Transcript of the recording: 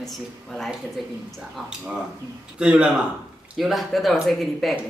那行，我哪一天再给你抓啊。啊，这有了吗？有了，等等我再给你办个。